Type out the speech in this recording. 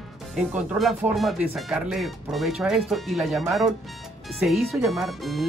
Encontró la forma de sacarle provecho a esto y la llamaron, se hizo llamar.